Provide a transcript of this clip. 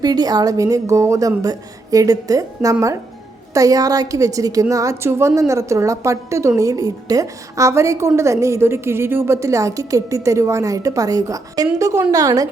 പിടി അളവിന് ഗോതമ്പ് എടുത്ത് നമ്മൾ തയ്യാറാക്കി വെച്ചിരിക്കുന്ന ആ ചുവന്ന നിറത്തിലുള്ള പട്ട് തുണിയിൽ ഇട്ട് അവരെ കൊണ്ട് തന്നെ ഇതൊരു കിഴിരൂപത്തിലാക്കി കെട്ടിത്തരുവാനായിട്ട് പറയുക. എന്തുകൊണ്ടാണ്